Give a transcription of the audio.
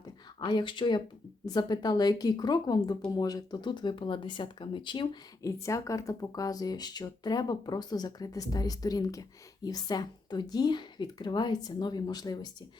А якщо я запитала, який крок вам допоможе, то тут випала десятка мечів, і ця карта показує, що треба просто закрити старі сторінки. І все, тоді відкриваються нові можливості.